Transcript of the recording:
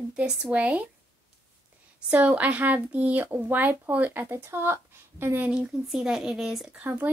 This way. So I have the wide part at the top, and then you can see that it is covering.